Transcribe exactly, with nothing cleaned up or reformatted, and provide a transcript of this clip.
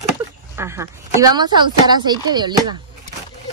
Ajá. Y vamos a usar aceite de oliva.